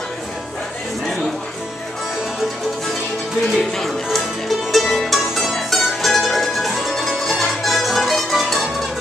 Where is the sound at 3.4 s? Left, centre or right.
Centre.